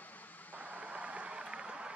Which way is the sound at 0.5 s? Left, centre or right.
Right.